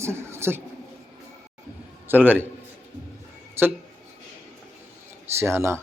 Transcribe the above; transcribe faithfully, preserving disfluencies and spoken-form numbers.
चल चल चल घरी चल शहाणा.